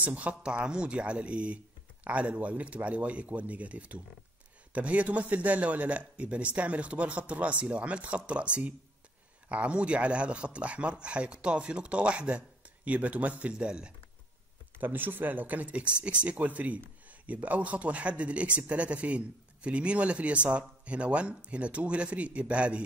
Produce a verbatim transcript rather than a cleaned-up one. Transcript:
خط عمودي على الايه؟ على ال y، ونكتب عليه y equal negative two. طب هي تمثل دالة ولا لا؟ يبقى نستعمل اختبار الخط الرأسي. لو عملت خط رأسي عمودي على هذا الخط الأحمر هيقطعه في نقطة واحدة، يبقى تمثل دالة. طب نشوف لو كانت x، x equal three، يبقى أول خطوة نحدد ال x بثلاثة فين؟ في اليمين ولا في اليسار؟ هنا واحد، هنا اتنين، هنا تلاتة، يبقى هذه.